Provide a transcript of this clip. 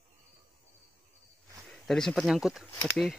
Tadi sempat nyangkut, tapi